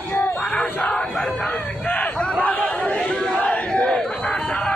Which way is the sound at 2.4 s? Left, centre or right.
Left.